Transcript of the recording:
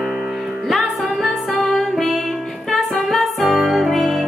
La, sol, la, sol, mi, la, sol, la, sol, mi.